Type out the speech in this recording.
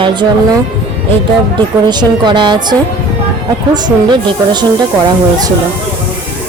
তার জন্য এটা ডেকোরেশন করা আছে আর খুব সুন্দর ডেকোরেশনটা করা হয়েছিল।